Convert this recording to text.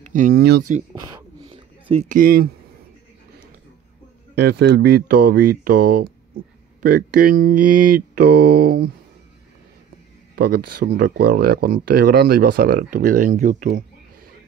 Niño, sí. Así que es el Vito Vito pequeñito. Para que te sea un recuerdo ya cuando estés grande y vas a ver tu vida en YouTube.